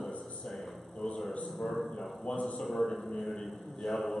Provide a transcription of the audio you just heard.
Is the same. Those are suburban, one's a suburban community, the other one.